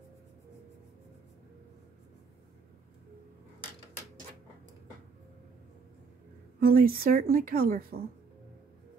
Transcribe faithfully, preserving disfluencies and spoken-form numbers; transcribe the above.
Well, he's certainly colorful.